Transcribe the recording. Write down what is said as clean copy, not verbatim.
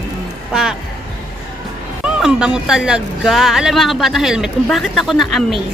Pak. Ang bango talaga. Alam mga kabatang helmet kung bakit ako na-amaze.